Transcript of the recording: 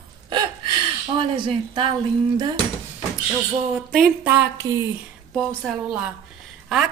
Olha, gente, tá linda. Eu vou tentar aqui pôr o celular.